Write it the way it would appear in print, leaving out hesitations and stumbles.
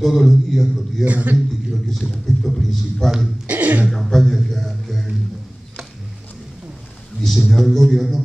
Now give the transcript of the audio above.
Todos los días, cotidianamente, y creo que es el aspecto principal de la campaña que ha diseñado el gobierno.